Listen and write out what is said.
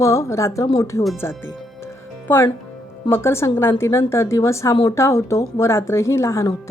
व रात्र मोठी होत जाते. पण मकर संक्रांतीनंतर दिवस हा मोठा होतो व रात्रही लहान होते.